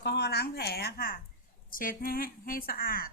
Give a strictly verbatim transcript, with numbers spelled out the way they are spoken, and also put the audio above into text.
กอฮอล์ล้างแผลค่ะ เช็ดให้ให้สะอาด